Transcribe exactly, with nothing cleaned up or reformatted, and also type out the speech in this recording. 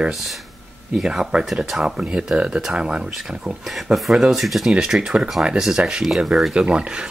There's, you can hop right to the top when you hit the, the timeline, which is kinda cool. But for those who just need a straight Twitter client, this is actually a very good one.